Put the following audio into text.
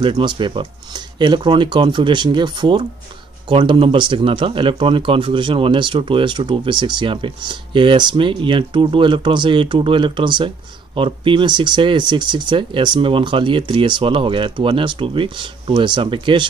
Litmus paper. Electronic configuration के 4 quantum numbers लिखना था। Electronic configuration 1s2 2s2 2p6, यहाँ पे ये s में यहाँ 2 2 इलेक्ट्रॉन्स है, ये 2 2 इलेक्ट्रॉन्स है, और p में 6 है, ये 6 6 है, s में 1 खाली है, 3s वाला हो गया है, तो 1s 2p 2s। यहाँ पे के।